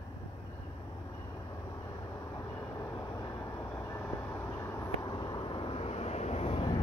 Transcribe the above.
(no speech)